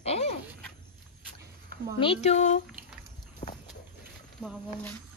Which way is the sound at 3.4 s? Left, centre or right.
Centre.